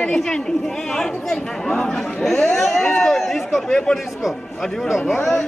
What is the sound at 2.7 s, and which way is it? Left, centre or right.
Speech, centre.